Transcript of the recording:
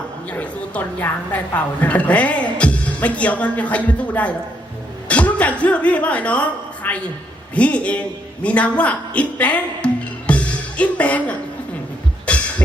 ใหญ่สู้ต้นยางได้เปล่านะ เฮ้ยไม่เกี่ยวกันใครจะไปสู้ได้หรอมึงรู้จักชื่อพี่ป่ะไอ้น้อง ใคร พี่เองมีนามว่าอินแปง อินแปงอ่ะ